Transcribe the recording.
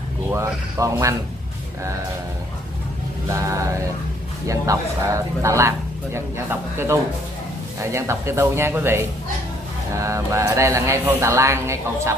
Của con anh là dân tộc Tà Lan, dân tộc Cơ Tu, dân tộc Cơ Tu nha quý vị. Và ở đây là ngay thôn Tà Lan, ngay cầu sập.